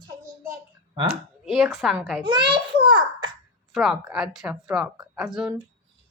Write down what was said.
हा. एक सांग काय. नाही, फ्रॉक. फ्रॉक, अच्छा, फ्रॉक. अजून?